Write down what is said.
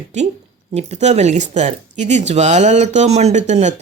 పెట్టి నిప్పుతో వెలిగిస్తారు. ఇది జ్వాలలతో మండుతున్న.